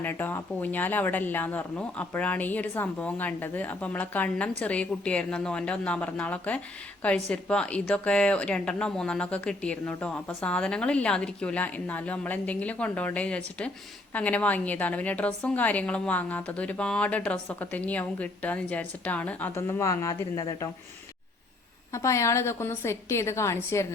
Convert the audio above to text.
കേട്ടോ. അപ്പോൾ ഊഞ്ഞാൽ അവിടെ ഇല്ലാന്ന് പറഞ്ഞു. അപ്പോഴാണ് ഈ ഒരു സംഭവം കണ്ടത്. അപ്പോൾ നമ്മളെ കണ്ണം ചെറിയ കുട്ടിയായിരുന്നു, ഓന്റെ ഒന്നാം പിറന്നാളൊക്കെ കഴിച്ചപ്പോൾ ഇതൊക്കെ രണ്ടെണ്ണോ മൂന്നെണ്ണോ ഒക്കെ കിട്ടിയിരുന്നു കേട്ടോ. അപ്പോൾ സാധനങ്ങളില്ലാതിരിക്കൂല, എന്നാലും നമ്മളെന്തെങ്കിലും കൊണ്ടുപോകണ്ടേ വിചാരിച്ചിട്ട് അങ്ങനെ വാങ്ങിയതാണ്. പിന്നെ ഡ്രസ്സും കാര്യങ്ങളും വാങ്ങാത്തത് ഒരുപാട് ഡ്രസ്സൊക്കെ തന്നെയാവും കിട്ടുക എന്ന് വിചാരിച്ചിട്ടാണ് അതൊന്നും വാങ്ങാതിരുന്നത് കേട്ടോ. അപ്പോൾ അയാൾ ഇതൊക്കെ ഒന്ന് സെറ്റ് ചെയ്ത് കാണിച്ചു തരുന്നു.